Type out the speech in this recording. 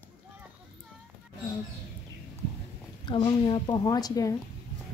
अब हम यहाँ पहुँच गए हैं।